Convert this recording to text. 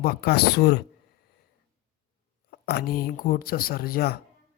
बकासूर आणि गोडचा सर्जा.